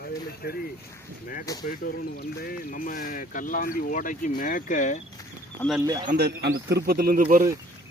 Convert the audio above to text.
காலையில் சரி மேற்க போயிட்டு வரும்னு வந்தேன். நம்ம கல்லாந்தி ஓடைக்கு மேற்க அந்த அந்த அந்த திருப்பத்துலேருந்து பாரு.